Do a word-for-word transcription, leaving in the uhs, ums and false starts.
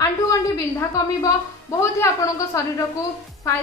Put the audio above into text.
ଆଣ୍ଠୁଗଣ୍ଠି ବିନ୍ଧା କମିବ, ବହୁତ ହି ଆପଣଙ୍କ ଶରୀରକୁ।